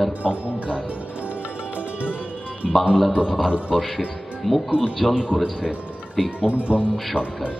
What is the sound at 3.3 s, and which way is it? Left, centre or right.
Speech, right.